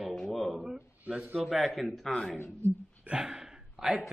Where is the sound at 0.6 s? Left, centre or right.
Right.